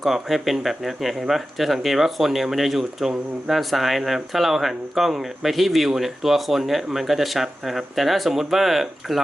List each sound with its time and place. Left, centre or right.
0.0 s speech: centre